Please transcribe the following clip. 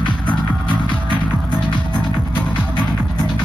(no speech)